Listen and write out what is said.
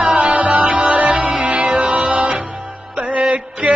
Amore mio, perché.